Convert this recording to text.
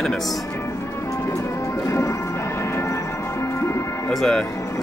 Animus. That was a